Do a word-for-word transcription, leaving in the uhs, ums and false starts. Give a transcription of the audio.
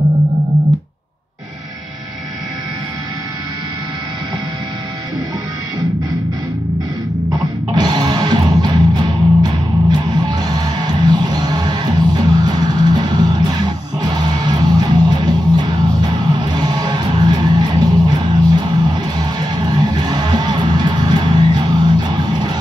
(no speech)